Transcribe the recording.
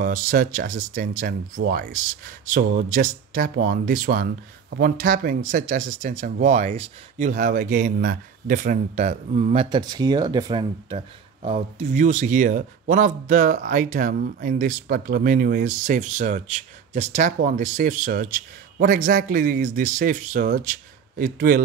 Search assistance and voice. So just tap on this one. Upon tapping search assistance and voice, you'll have again different methods here, different views here. One of the item in this particular menu is SafeSearch. Just tap on the SafeSearch. What exactly is this SafeSearch? It will